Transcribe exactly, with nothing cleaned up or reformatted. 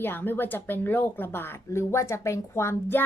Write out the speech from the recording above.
อย่างไม่ว่าจะเป็นโรคระบาด หรือว่าจะเป็นความยาก